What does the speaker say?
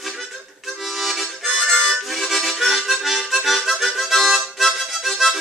(no speech)